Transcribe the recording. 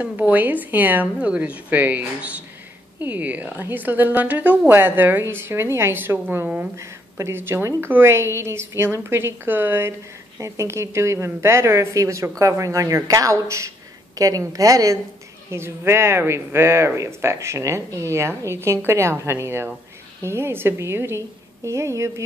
Boy is him. Look at his face. Yeah, he's a little under the weather. He's here in the ISO room, but he's doing great. He's feeling pretty good. I think he'd do even better if he was recovering on your couch, getting petted. He's very, very affectionate. Yeah, you can't get out, honey, though. Yeah, he's a beauty. Yeah, you're a beauty.